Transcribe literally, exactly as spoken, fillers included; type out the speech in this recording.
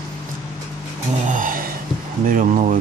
Берем новый.